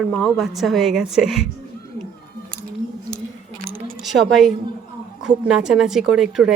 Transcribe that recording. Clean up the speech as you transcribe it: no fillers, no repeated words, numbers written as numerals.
মাও বাচ্চা হয়ে গেছে। সবাই খুব নাচানাচি করে একটু।